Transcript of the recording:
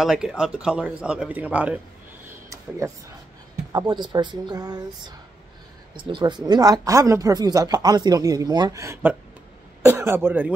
I like it. I love the colors. I love everything about it. But yes, I bought this perfume, guys. This new perfume. You know, I have enough perfumes. I honestly don't need any more, but I bought it anyway.